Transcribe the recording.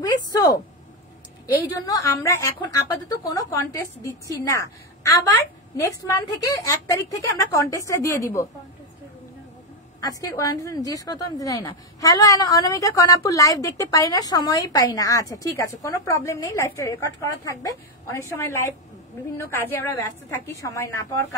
So এই জন্য আমরা এখন আপাতত কোনো কন্টেস্ট দিচ্ছি না। আবার নেক্সট মান্থ থেকে 1 তারিখ থেকে আমরা কন্টেস্টটা দিয়ে দিব। আজকে জিজ্ঞেস করতো আমি জানি না। হ্যালো অনামিকা কনাপু, লাইভ দেখতে পাই না, সময়ই পাই না। আচ্ছা ঠিক আছে, কোনো প্রবলেম নেই, লাইভটা রেকর্ড করা থাকবে। অনেক সময় লাইভ বিভিন্ন কাজে আমরা ব্যস্ত থাকি, সময় না পাওয়ার।